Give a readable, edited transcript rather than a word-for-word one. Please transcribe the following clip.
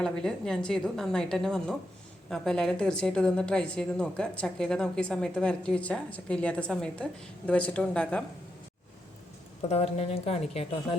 അളവിൽ ഞാൻ ചെയ്തു, നന്നായിട്ട് തന്നെ വന്നു. അപ്പോൾ എല്ലാവരും തീർച്ചയായിട്ടും ഇതൊന്ന് ട്രൈ ചെയ്ത് നോക്കുക. ചക്കയൊക്കെ നമുക്ക് ഈ സമയത്ത് വരട്ടി വെച്ചാൽ, ചക്ക ഇല്ലാത്ത സമയത്ത് ഇത് വെച്ചിട്ട് ഉണ്ടാക്കാം. അപ്പോൾ അതാ പറഞ്ഞാൽ ഞാൻ കാണിക്കാം കേട്ടോ.